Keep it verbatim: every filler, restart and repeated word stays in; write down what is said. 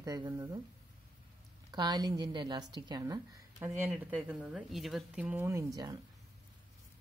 എടുത്തേക്കുന്നത് കാലിഞ്ചിന്റെ എലാസ്റ്റിക്കാണ്. അത് ഞാൻ എടുത്തേക്കുന്നത് ഇരുപത്തിമൂന്ന് ഇഞ്ചാണ്.